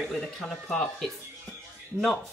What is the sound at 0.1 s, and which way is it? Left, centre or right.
Speech, centre.